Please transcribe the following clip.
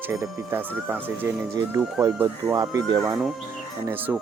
છે. એટલે પિતાશ્રી પાસે જઈને જે દુઃખ હોય બધું આપી દેવાનું અને સુખ.